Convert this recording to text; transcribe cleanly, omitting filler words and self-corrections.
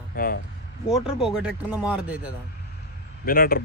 हाँ। वो टर्बो के ट्रैक्टर ने मार देता था। बिना।